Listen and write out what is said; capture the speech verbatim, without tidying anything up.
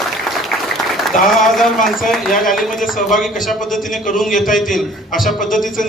दहा हजार माणसं या रॅलीमध्ये सहभागी कशा पद्धतीने करून घेता येतील अशा पद्धतीचं.